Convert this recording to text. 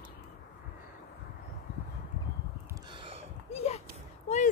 Yes. Why